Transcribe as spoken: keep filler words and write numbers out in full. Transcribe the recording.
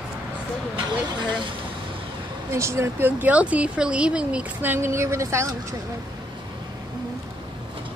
Still gonna wait for her. And she's gonna feel guilty for leaving me because then I'm gonna give her the silent treatment. Mm-hmm.